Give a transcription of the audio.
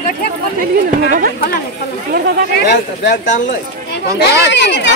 Bag टान लो।